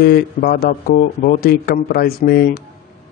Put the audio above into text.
बाद आपको बहुत ही कम प्राइस में।